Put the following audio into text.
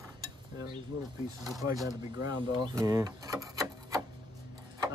Yeah, these little pieces are probably got to be ground off. Yeah.